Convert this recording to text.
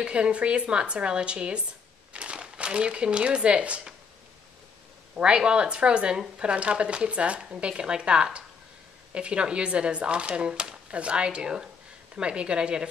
You can freeze mozzarella cheese, and you can use it right while it's frozen, put on top of the pizza and bake it like that. If you don't use it as often as I do, that might be a good idea to